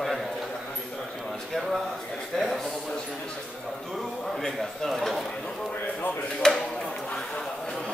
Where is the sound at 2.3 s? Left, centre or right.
Centre.